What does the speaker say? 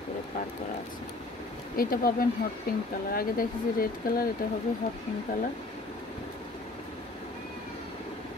করে পার করা আছে। এটা পাবেন hot pink colour, আগে দেখেছি রেড কালার, এটা হবে hot pink colour.